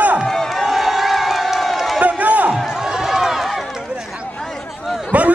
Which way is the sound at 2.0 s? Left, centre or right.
Right.